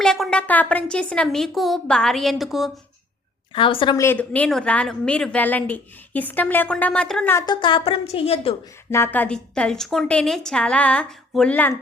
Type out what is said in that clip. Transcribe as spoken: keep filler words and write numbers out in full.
లేకుండా కాపురం చేసిన మీకు భార్య ఎందుకు? అవసరం లేదు, నేను రాను, మీరు వెళ్ళండి. ఇష్టం లేకుండా మాత్రం నాతో కాపురం చెయ్యొద్దు. నాకు అది తలుచుకుంటేనే చాలా ఒళ్ళంతా.